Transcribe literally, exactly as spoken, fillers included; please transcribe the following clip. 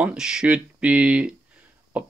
Should be